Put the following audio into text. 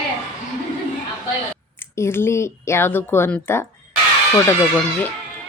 ಇರಲಿ ಯಾವುದಕ್ಕೂ ಅಂತ ಫೋಟೋ ತಗೊಂಡ್ವಿ.